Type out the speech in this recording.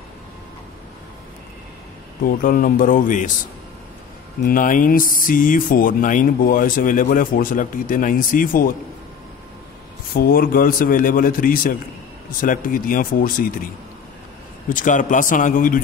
Total number of ways 9C4, 9 boys available ہے، 4 select کیتے، 9C4۔ 4 girls available ہے، 3 select کیتیاں، 4C3۔ وچکار پلس آنا کیونکہ۔